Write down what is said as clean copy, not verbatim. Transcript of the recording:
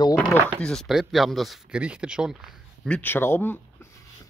Hier oben noch dieses Brett, wir haben das gerichtet schon mit Schrauben.